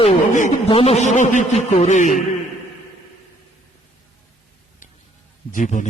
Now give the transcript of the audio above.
বলো সহি কি করে? জীবনে।